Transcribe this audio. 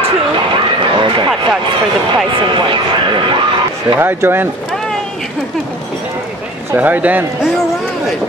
Two hot dogs for the price of one. Okay. Say hi, Joanne. Hi. Say hi, Dan. Hey, all right.